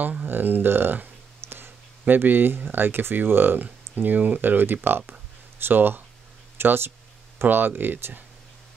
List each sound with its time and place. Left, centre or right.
0.2 s speech: right